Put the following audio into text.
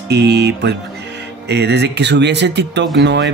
Y pues desde que subí ese TikTok no he